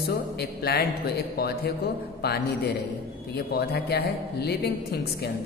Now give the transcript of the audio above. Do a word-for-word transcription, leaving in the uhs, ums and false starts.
एक प्लांट को, एक पौधे को पानी दे रही है। तो ये पौधा क्या है? लिविंग थिंग्स के अंदर।